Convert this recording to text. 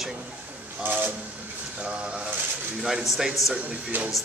The United States certainly feels.